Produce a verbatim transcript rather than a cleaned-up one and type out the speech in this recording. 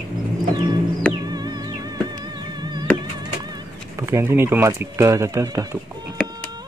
Bagian sini cuma tiga saja sudah cukup.